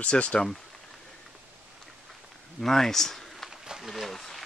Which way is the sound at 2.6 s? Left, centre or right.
Centre.